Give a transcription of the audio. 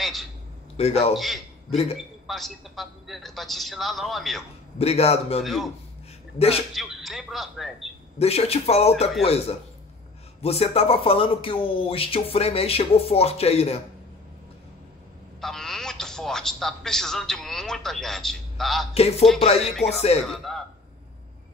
Legal. Aqui, ninguém tem paciência pra te ensinar não, amigo. Obrigado, meu amigo. Brasil sempre na frente. Deixa eu te falar outra coisa. Você tava falando que o steel frame aí chegou forte aí, né? Tá muito forte, tá precisando de muita gente, tá? Quem for para aí consegue.